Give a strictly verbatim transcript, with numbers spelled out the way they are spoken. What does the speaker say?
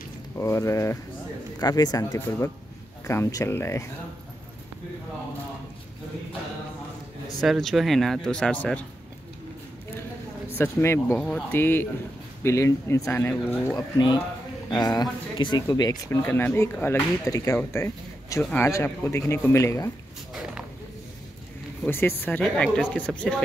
और काफ़ी शांतिपूर्वक काम चल रहा है। सर जो है ना तुषार सर, सच में बहुत ही ब्रिलियंट इंसान है। वो अपनी आ, किसी को भी एक्सप्लेन करना एक अलग ही तरीका होता है जो आज आपको देखने को मिलेगा। वैसे सारे एक्टर्स के सबसे।